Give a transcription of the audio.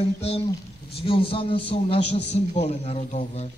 Świętem związane są nasze symbole narodowe.